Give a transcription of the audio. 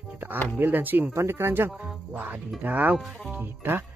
Kita ambil dan simpan di keranjang. Wadidaw, kita